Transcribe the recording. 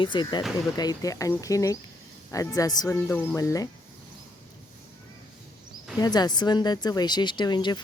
येतात. हे बघा, इथे आणखीन एक आज जास्वंद उमललं आहे. ह्या जास्वंदाचं वैशिष्ट्य म्हणजे.